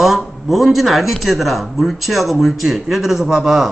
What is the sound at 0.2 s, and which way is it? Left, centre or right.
Speech, centre.